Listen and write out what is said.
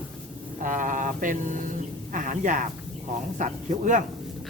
เป็น อาหารหยาบของสัตว์เคี้ยวเอื้อง